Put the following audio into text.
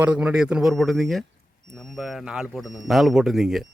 வரதுக்கு முன்னாடி எத்தனை போர் போட்டிருந்தீங்க? நம்ம 4 போட்டிருந்தோம். 4 போட்டிருந்தீங்க.